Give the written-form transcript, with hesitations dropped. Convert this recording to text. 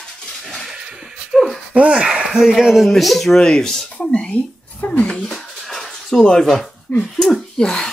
Right, there you go then, Mrs. Reeves. For me. It's all over. Yeah.